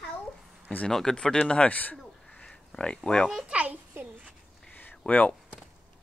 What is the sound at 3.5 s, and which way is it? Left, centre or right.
Speech, right.